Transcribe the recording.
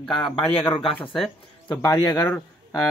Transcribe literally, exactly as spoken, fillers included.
বাড়ি এগারোর গাছ আছে, তো বাড়ি এগারোর।